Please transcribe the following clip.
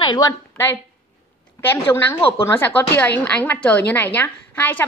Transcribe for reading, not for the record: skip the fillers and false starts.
Này luôn. Đây, kem chống nắng hộp của nó sẽ có tia ánh mặt trời như này nhá.